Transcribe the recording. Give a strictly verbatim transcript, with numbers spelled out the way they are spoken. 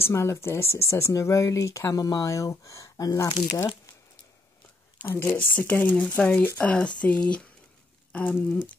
Smell of this, it says neroli, chamomile and lavender, and it's again a very earthy, um,